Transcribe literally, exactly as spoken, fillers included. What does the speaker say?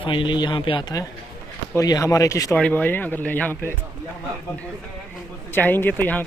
Finally यहाँ पे आता है। और ये हमारे किश्तवाड़ी भाई हैं, अगर यहाँ पे चाहेंगे तो यहाँ।